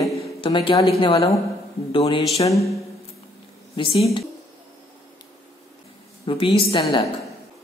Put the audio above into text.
तो मैं क्या लिखने वाला हूँ, donation received ₹10 lakh.